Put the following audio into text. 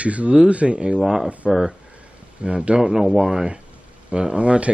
She's losing a lot of fur, and I don't know why, but I'm going to take